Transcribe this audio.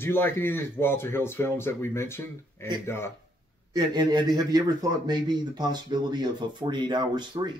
Do you like any of these Walter Hill's films that we mentioned? And have you ever thought maybe the possibility of a 48 Hours 3?